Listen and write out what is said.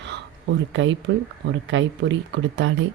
ஒரு கைப்புல் ஒரு கைப்பொறி கொடுத்தாலே.